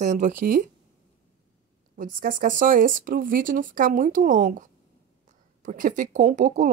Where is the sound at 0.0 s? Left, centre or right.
Right.